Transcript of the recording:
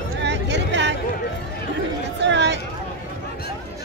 All right, get it back. That's all right.